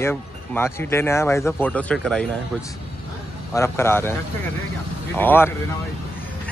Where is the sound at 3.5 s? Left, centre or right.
Centre.